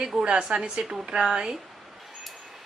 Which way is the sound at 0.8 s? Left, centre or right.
Centre.